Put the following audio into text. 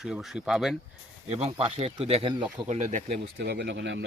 অবশ্যই পাবেন। এবং পাশে একটু দেখেন, লক্ষ্য করলে দেখলে বুঝতে পারবেন ওখানে আমরা।